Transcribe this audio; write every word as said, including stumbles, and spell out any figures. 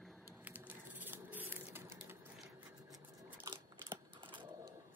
(no speech)